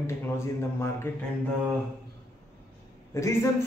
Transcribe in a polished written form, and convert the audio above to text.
Technology in the market, and the reason